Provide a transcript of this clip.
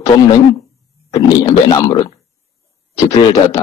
Bong ning geni ambek Namrud. Jibril datang.